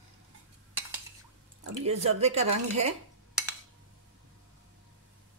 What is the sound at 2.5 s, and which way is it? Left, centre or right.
Speech, right.